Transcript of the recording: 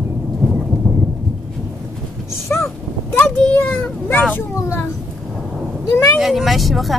Zo, kijk die meisje rollen. Die meisje. Ja, die meisje wil graag.